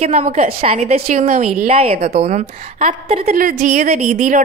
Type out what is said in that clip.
നമുക്ക് ശനിദശയൊന്നും ഇല്ല എന്ന് തോന്നും. അത്തരത്തിലൊരു ജീവിത രീതിയിലോട്ട്.